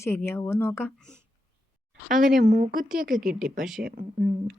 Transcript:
ശരിയാവുമോ നോക്കാം. അങ്ങനെ മൂക്കുത്തിയൊക്കെ കിട്ടി. പക്ഷേ.